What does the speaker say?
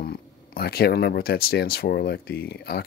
I can't remember what that stands for, like the